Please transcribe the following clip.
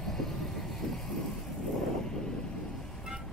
(no speech)